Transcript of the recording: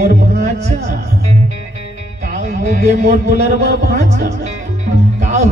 मोर भांचा, का होगे मोर दुलरवा भांचा, का?